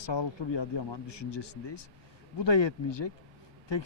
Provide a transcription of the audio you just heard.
Sağlıklı bir Adıyaman düşüncesindeyiz. Bu da yetmeyecek. Tek